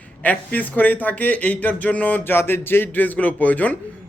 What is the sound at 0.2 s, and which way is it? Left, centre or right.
A man's voice, left.